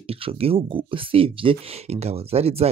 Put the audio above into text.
Ico gihugu, usivye ingabo zari.